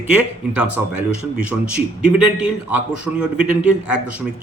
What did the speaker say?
In terms of valuation ভীষণ chip. Dividend yield আকর্ষণীয় dividend yield 1.